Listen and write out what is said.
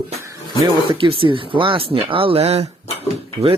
Ми отакі всі класні, але ви.